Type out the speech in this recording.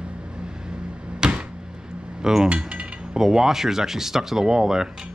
Boom. Well, the washer is actually stuck to the wall there.